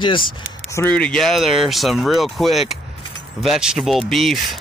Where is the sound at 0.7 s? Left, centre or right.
Centre.